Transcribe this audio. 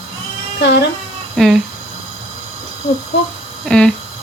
కారం, ఉప్పు.